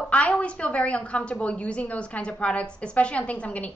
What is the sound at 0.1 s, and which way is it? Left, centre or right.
A woman's voice, left.